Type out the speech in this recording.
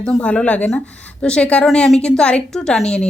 একদম ভালো লাগে না। তো সে কারণে আমি কিন্তু আরেকটু টানিয়ে নিই।